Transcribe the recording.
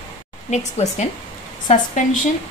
Next question, suspension.